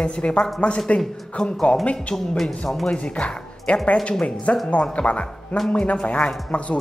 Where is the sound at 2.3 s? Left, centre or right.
Centre.